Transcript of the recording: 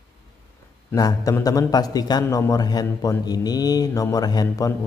Nah, teman-teman pastikan nomor handphone ini nomor handphone.